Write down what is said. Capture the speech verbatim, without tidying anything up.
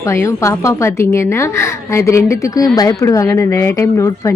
பயம். பாப்பா பார்த்தீங்கன்னா அது ரெண்டுத்துக்கும் பயப்படுவாங்க. நான் நிறைய டைம் நோட் பண்ணி.